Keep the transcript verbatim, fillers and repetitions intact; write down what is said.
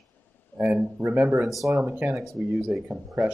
And remember, in soil mechanics, we use a compression.